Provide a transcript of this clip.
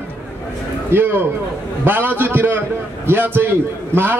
यो बालाजुतिर या चाहिँ।